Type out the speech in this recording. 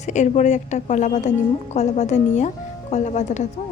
এরপরে একটা কলা পাতা নিব, কলা পাতা নিয়ে কলা পাতাটা তো।